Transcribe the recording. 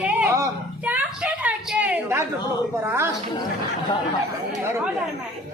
ஆ. Doctor doctor. Doctor புள்ள கொடுப்பாரா? அவதாரமே.